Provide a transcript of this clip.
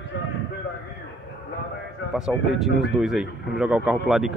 Vou passar o pretinho nos dois aí. Vamos jogar o carro pro lado de cá.